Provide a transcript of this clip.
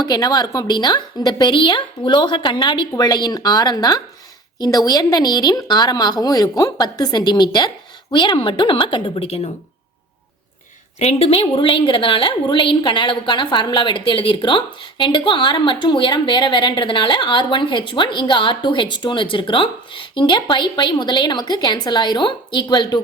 நமக்கு என்னவா இருக்கும் அப்படின்னா இந்த பெரிய உலோக கண்ணாடி குவளையின் ஆரம் தான் இந்த உயர்ந்த நீரின் ஆரமாகவும் இருக்கும், 10 சென்டிமீட்டர். உயரம் மட்டும் நம்ம கண்டுபிடிக்கணும். ரெண்டுமே உருளைங்கிறதுனால உருளையின் கன அளவுக்கான ஃபார்முலாவை எடுத்து எழுதியிருக்கிறோம். ரெண்டுக்கும் ஆரம் மற்றும் உயரம் வேற வேறன்றதுனால R1 H1, இங்கே R2 H2ன்னு வச்சிருக்கிறோம். இங்கே பை பை முதலே நமக்கு கேன்சல் ஆயிரும். Equal to.